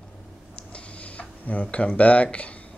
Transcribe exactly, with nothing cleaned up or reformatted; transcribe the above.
And we'll come back.